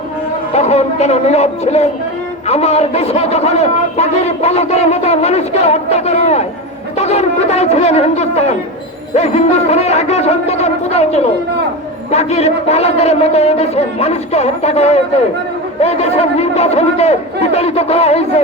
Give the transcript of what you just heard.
তখন কেন নীরব ছিলেন? আমার দেশে যখন পাখির পালকের মতো মানুষকে হত্যা করা হয়, তখন কোথায় ছিলেন হিন্দুস্তান? এই হিন্দুস্তানের আগ্রাসন তখন কোথায় ছিল? পাখির পালকের মতো এদেশে মানুষকে হত্যা করা হয়েছে, এই দেশের নির্বাচনকে বিতাড়িত করা হয়েছে।